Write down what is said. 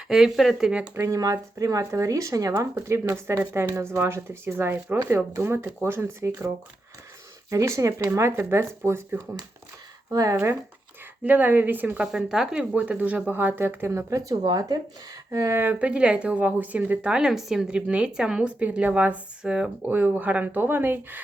І перед тим, як приймати рішення, вам потрібно все ретельно зважити, всі за і проти, і обдумати кожен свій крок. Рішення приймайте без поспіху. Леви. Для левів вісімка пентаклів, будете дуже багато і активно працювати. Приділяйте увагу всім деталям, всім дрібницям. Успіх для вас гарантований.